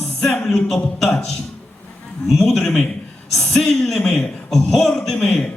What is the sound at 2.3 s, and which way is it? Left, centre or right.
Speech, centre.